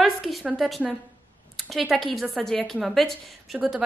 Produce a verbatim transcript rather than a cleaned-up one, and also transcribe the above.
Polski, świąteczny, czyli taki w zasadzie jaki ma być. Przygotowaliśmy.